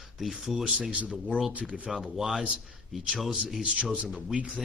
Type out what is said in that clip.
the foolish things of the world to confound the wise. He's chosen the weak things.